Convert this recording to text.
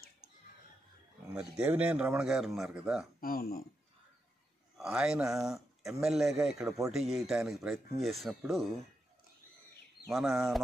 మరి దేవినేని రమణ గారు ఉన్నారు కదా, అవును. ఆయన ఎమ్మెల్యేగా ఇక్కడ పోటీ చేయటానికి ప్రయత్నం చేసినప్పుడు మన